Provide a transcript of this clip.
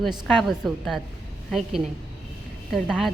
दिवस का बसवतात, आहे की नाही? तर 10.